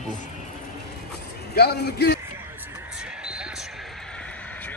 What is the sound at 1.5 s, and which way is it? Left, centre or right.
Speech, left.